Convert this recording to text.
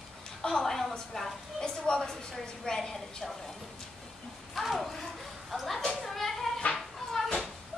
Oh, I almost forgot. Mr. Warbucks prefers red-headed children. Oh, 11 a redhead? Oh, I'm